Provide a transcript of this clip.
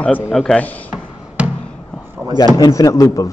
Okay. We got an infinite loop of.